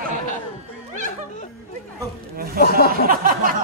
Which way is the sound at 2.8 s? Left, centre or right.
Right.